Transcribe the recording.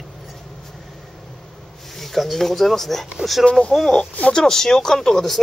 いい感じでございますね。後ろの方ももちろん使用感とかですね。